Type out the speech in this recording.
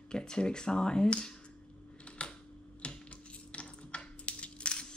Get too excited.